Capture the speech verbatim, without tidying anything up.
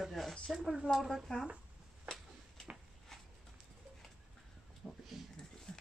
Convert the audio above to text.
De simpele blauwdruk gaan. Hoop ik.